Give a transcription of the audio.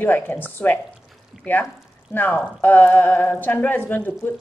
I can sweat. Yeah. Now, Chandra is going to put